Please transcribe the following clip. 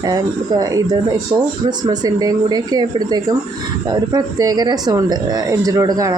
ഇത് ഇപ്പോൾ ക്രിസ്മസിന്റെയും കൂടിയൊക്കെ ആയപ്പോഴത്തേക്കും ഒരു പ്രത്യേക രസമുണ്ട് MG road കാണാൻ.